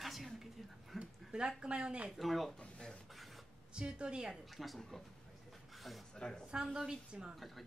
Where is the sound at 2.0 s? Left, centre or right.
Centre.